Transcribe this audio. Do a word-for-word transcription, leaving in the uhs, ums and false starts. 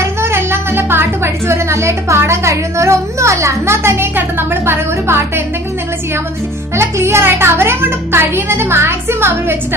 വരുന്നവരെല്ലാം നല്ല പാട്ട് പഠിച്ചവര്, നല്ലതായിട്ട് പാടാൻ കഴിയുന്നവരൊന്നുമല്ല. എന്നാൽ തന്നെയും കേട്ടോ നമ്മൾ പറയും ഒരു പാട്ട് എന്തെങ്കിലും നിങ്ങൾ ചെയ്യാമെന്ന് വെച്ചാൽ നല്ല ക്ലിയർ ആയിട്ട് അവരെ കൊണ്ട് കഴിയുന്നതിന്റെ മാക്സിമം അവർ വെച്ചിട്ട്.